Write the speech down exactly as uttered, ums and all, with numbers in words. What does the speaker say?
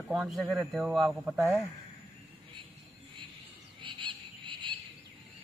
कौन सी जगह रहते हो आपको पता है?